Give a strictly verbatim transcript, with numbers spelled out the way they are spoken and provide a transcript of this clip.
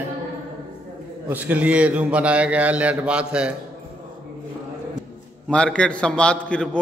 उसके लिए रूम बनाया गया है, लेट बाथ है। मार्केट संवाद की रिपोर्ट।